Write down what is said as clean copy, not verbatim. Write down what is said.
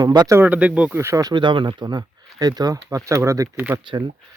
বাচ্চা ঘোড়াটা দেখবো, অসুবিধা হবে না তো? না, এই তো বাচ্চা ঘোড়া দেখতেই পাচ্ছেন।